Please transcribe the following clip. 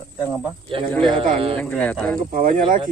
Yang apa? Yang kelihatan. Yang kelihatan. Yang ke bawahnya lagi.